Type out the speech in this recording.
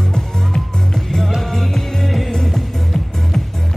여기는.